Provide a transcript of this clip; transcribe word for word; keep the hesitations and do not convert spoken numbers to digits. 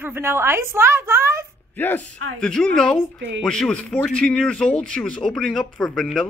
For Vanilla Ice? Live, live? Yes. Ice, Did you know ice, when she was fourteen years old, she was opening up for Vanilla